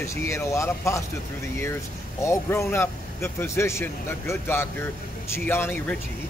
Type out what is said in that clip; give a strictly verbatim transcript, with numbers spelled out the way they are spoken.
He ate a lot of pasta through the years, all grown up, the physician, the good doctor, Gianni Ricci. He